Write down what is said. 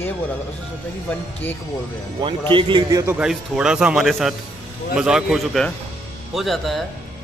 ये बोला था, उसने सोचा कि वन केक बोल रहे हैं, वन केक लिख दिया। तो गाइस थोड़ा सा हमारे साथ मजाक हो चुका है, हो जाता है।